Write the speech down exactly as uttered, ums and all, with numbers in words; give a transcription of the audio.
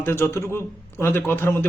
যতটুকু ওনাদের কথার মধ্যে।